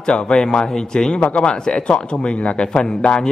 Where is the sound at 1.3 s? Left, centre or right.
Left.